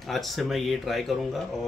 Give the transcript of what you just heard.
आज से मैं ये ट्राई करूँगा। और।